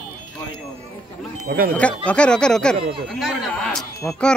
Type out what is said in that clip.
உக்கார் உக்கார் உக்கார் உக்கார்.